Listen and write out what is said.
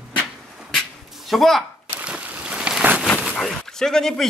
小波，先给你背。